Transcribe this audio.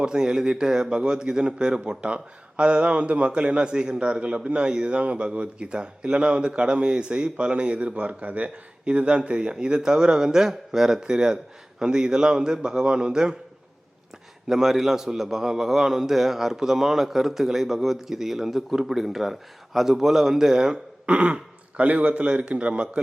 ஒருத்தன் எழுதிட்டு பகவத்கீதைன்னு பேர் போட்டான். அதை தான் வந்து மக்கள் என்ன செய்கின்றார்கள் அப்படின்னா, இதுதாங்க பகவத்கீதா, இல்லைன்னா வந்து கடமையை செய், பலனை எதிர்பார்க்காதே, இதுதான் தெரியும். இதை தவிர வந்து வேற தெரியாது. வந்து இதெல்லாம் வந்து பகவான் வந்து இந்த மாதிரிலாம் சொல்ல பகவான் வந்து அற்புதமான கருத்துக்களை பகவத்கீதையில் வந்து குறிப்பிடுகின்றார். அதுபோல் வந்து கலியுகத்தில் இருக்கின்ற மக்கள்.